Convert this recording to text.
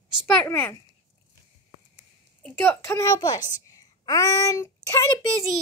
Spider-Man, go, come help us. I'm kind of busy.